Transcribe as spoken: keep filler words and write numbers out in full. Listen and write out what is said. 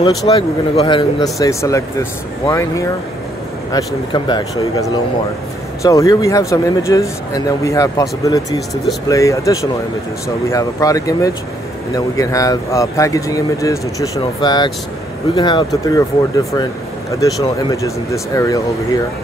Looks like we're gonna go ahead and let's say select this wine here. Actually, let me come back, show you guys a little more. So here we have some images, and then we have possibilities to display additional images. So we have a product image, and then we can have, uh, packaging images, nutritional facts. We can have up to three or four different additional images in this area over here.